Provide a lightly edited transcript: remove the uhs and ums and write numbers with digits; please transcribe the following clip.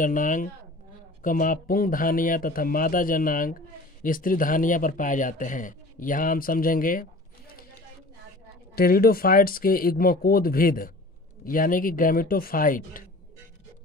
जननांग पुंग धानिया तथा मादा जननांग स्त्री धानिया पर पाए जाते हैं। यहाँ हम समझेंगे टेरिडोफाइट्स के युग्मकोद्भिद यानी कि गैमेटोफाइट।